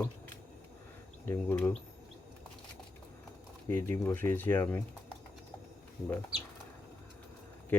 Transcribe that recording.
ডিমগুলো, এই ডিম বসিয়েছি আমি বা।